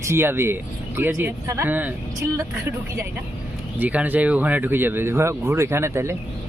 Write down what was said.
যাবে, ঠিক আছে? হ্যাঁ, চিল্লাত করে ঢুকে যায় না, যেখানে চাইবে ওখানে ঢুকে যাবে। ঘুর এখানে তাহলে।